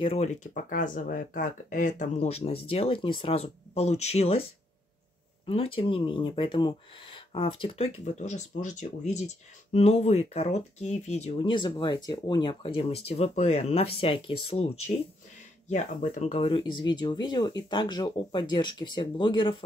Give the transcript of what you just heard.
Ролики, показывая, как это можно сделать. Не сразу получилось, но тем не менее. Поэтому в ТикТоке вы тоже сможете увидеть новые короткие видео. Не забывайте о необходимости VPN на всякий случай. Я об этом говорю из видео в видео. И также о поддержке всех блогеров.